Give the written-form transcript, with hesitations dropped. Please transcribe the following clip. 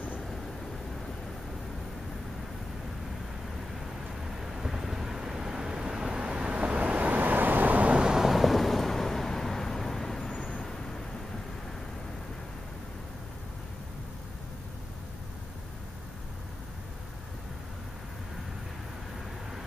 (no speech)